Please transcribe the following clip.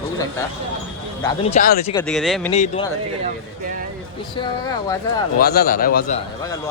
बघू शकता, दादूनी 4000ची खरेदी केली, मी 2000ची खरेदी केली. वाजा झालाय, वाजा. हे बघा.